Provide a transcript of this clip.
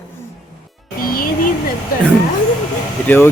തീയതി.